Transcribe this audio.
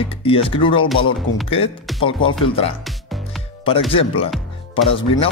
I escriure el valor concret pel qual filtrar. Per exemple, per esbrinar.